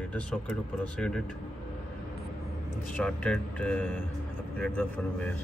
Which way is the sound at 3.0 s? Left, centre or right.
Centre.